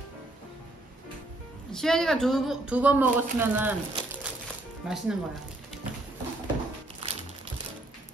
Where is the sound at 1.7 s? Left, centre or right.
Centre.